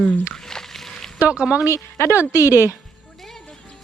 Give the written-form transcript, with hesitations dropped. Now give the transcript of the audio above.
โต๊ะกับมองนี้แล้วเดินตีเด